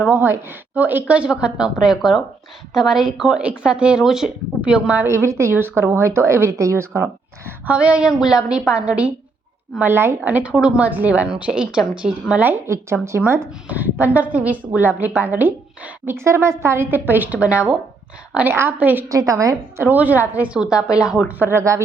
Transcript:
હોય તો એક જ વખતનો પ્રયોગ કરો. તમારે એકસાથે રોજ ઉપયોગમાં આવે એવી રીતે યુઝ કરવો હોય તો એવી રીતે યુઝ કરો. હવે અહીંયા ગુલાબની પાંદડી, મલાઈ અને થોડું મધ લેવાનું છે. 1 ચમચી મલાઈ, 1 ચમચી મધ, 15થી 20 ગુલાબની પાંદડી. મિક્સરમાં સારી રીતે પેસ્ટ બનાવો અને આ પેસ્ટને તમે રોજ રાત્રે સૂતા પહેલાં હોઠ પર લગાવી.